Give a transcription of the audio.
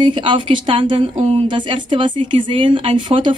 Ich aufgestanden und das Erste, was ich gesehen, ein Foto.